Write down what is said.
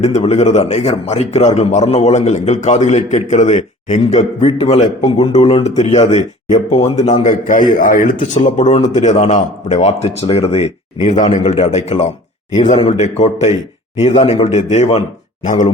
இடிந்து விழுகிறது. அநேகர் மறிக்கிறார்கள். மரண ஓலங்கள் எங்கள் காதுகளை கேட்கிறது. எங்க வீட்டு மேல எப்ப குண்டு விழுன்னு தெரியாது, எப்ப வந்து நாங்க இழுத்து சொல்லப்படுவோம்னு தெரியாது. ஆனா உடைய வார்த்தை சொல்லுகிறது, நீர்தான் எங்களுடைய அடைக்கலம், நீர்தான் எங்களுடைய கோட்டை, நீர்தான் எங்களுடைய தேவன். நாங்கள்